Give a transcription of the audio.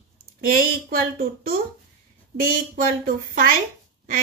A equal to 2, B equal to 5.